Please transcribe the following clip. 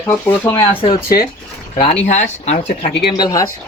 প্রথমে আছে হচ্ছে রানী হাঁস আর হচ্ছে খাকি ক্যাম্বেল হাঁস।